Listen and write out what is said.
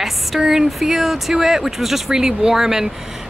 Western feel to it, which was just really warm and